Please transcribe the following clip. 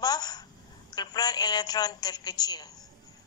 Keperluan elektron terkecil.